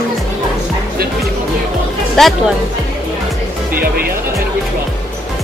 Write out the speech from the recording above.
Then which one do you want? That one. The Avellana and which one?